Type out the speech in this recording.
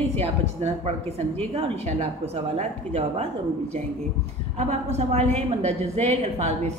इसे आप अच्छी तरह पढ़ के समझिएगा और इंशाअल्लाह आपको सवालात के जवाब ज़रूर मिल जाएंगे। अब आपका सवाल है, मंदरजा ज़ैल अल्फाज में।